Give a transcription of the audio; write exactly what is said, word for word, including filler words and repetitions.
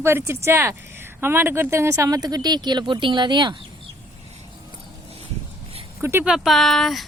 பறிச்சிருச்சா? அம்மாட்ட கொடுத்துருங்க. சமத்து குட்டி கீழே போட்டிங்களா அதையும்? குட்டி பாப்பா.